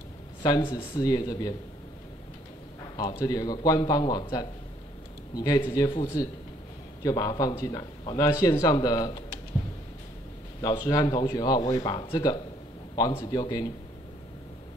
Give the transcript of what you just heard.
34页这边，好，这里有一个官方网站，你可以直接复制，就把它放进来。好，那线上的老师和同学的话，我会把这个网址丢给你。